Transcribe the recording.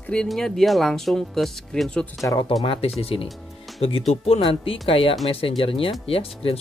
Screennya dia langsung ke screenshot secara otomatis di sini. Begitupun nanti kayak messengernya ya, screenshot.